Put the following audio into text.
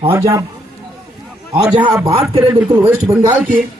और जहां आप बात करें बिल्कुल वेस्ट बंगाल की।